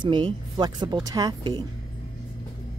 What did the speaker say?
Me Flexible Taffy.